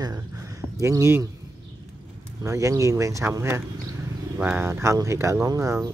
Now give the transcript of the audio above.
Dáng nghiêng, nó dáng nghiêng ven sông ha. Và thân thì cỡ ngón.